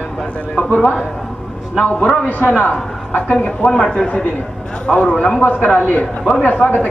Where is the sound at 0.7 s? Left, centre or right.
Left.